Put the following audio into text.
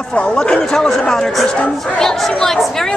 What can you tell us about her, Kristen? Yeah, she works very